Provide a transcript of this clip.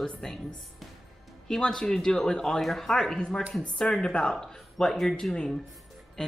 things. He wants you to do it with all your heart. He's more concerned about what you're doing.